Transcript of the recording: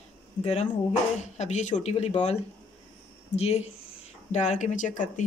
गर्म हो गया है। अब ये छोटी वाली बॉल ये डाल के मैं चेक करती।